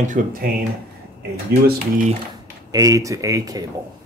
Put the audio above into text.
To obtain a USB A to A cable.